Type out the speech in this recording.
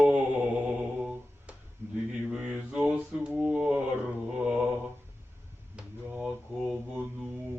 Диви зо сварга, яко.